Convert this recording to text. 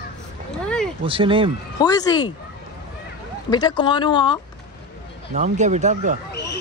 What's your name? Who is he? बेटा कौन हो आप? नाम क्या बेटा आपका?